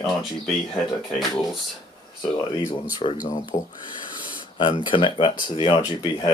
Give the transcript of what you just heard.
RGB header cables, so like these ones for example, and connect that to the RGB